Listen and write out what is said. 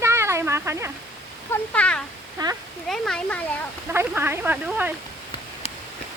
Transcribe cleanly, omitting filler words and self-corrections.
ได้อะไรมาคะเนี่ย คนป่า ฮะ หนูได้ไม้มาแล้ว ได้ไม้มาด้วย